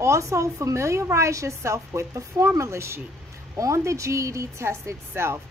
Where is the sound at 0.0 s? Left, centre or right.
Right.